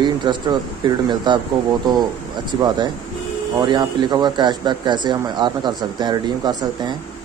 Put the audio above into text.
Interest period मिलता है आपको, वो तो अच्छी बात है। और यहाँ पे लिखा हुआ है कैशबैक कैसे हम अर्न कर सकते हैं, रिडीम कर सकते हैं।